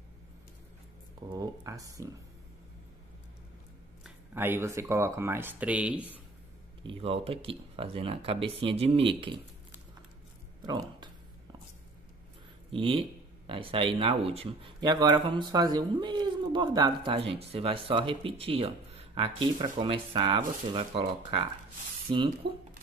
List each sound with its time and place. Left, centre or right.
1.3 s speech: centre
4.0 s speech: centre
6.8 s speech: right
10.6 s a sound: centre
12.7 s speech: right